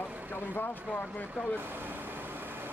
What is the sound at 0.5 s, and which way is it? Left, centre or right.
Speech, left.